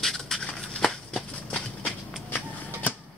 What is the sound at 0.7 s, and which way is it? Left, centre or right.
Shuffle, centre.